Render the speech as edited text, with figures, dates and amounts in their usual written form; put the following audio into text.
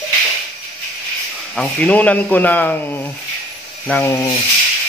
Ang kinunan ko ng